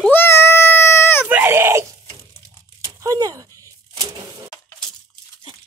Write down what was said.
Whoa! Freddy! Oh no.